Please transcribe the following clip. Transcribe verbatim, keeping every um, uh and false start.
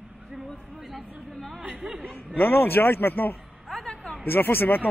Je vais me retrouver aux infos demain. Non, non, en direct maintenant. Ah d'accord. Les infos, c'est maintenant.